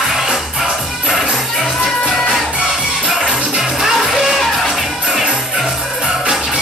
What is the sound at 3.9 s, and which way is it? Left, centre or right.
Music, centre.